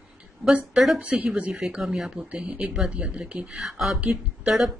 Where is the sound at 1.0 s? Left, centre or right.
Right.